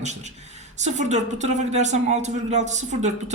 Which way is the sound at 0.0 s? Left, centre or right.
Centre.